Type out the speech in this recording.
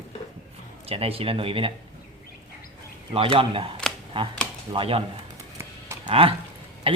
จะได้ชิระนุยไหมเนี่ย รอยอนเหรอฮะรอยอนเหรอ ฮะ